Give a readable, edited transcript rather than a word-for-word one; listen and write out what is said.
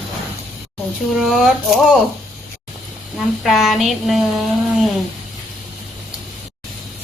ผงชูรส โอ้ น้ำปลานิดนึง